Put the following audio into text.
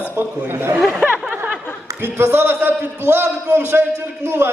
Спокійна. Підписалася під бланком, ще й черкнула.